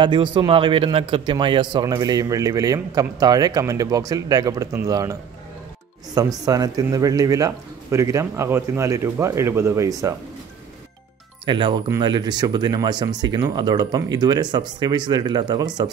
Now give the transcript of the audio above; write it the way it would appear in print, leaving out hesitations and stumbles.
ദിവസവും മാറി വരുന്ന കൃത്യമായ സ്വർണ്ണവിലയും വെള്ളിവിലയും താഴെ കമൻറ്റ് ബോക്സിൽ രേഖപ്പെടുത്തുന്നതാണ്. സംസ്ഥാനത്ത് ഇന്ന് വെള്ളിവില 1 ഗ്രാം 64 രൂപ 70 പൈസ. എല്ലാവർക്കും നല്ലൊരു ശുഭദിനം ആശംസിക്കുന്നു. അതോടൊപ്പം ഇതുവരെ സബ്സ്ക്രൈബ് ചെയ്തിട്ടില്ലാത്തവർ.